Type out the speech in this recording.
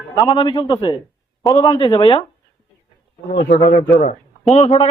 দামাদামি চলতেছে। কত দাম চাইছে ভাইয়া? 1500 টাকা জোড়া। 1500 টাকা।